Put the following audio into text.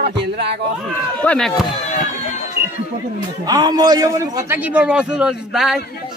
खेलेर आएको। ओइ म्याक। आम्बो, यो पनि खतरा किपर बस्छु दाइ।